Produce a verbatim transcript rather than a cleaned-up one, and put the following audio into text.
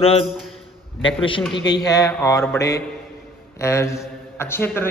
Decoration की गई है और बड़े अच्छे।